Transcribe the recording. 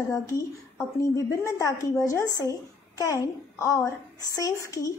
जगह की अपनी विभिन्नता की वजह से कैन और सेफ की।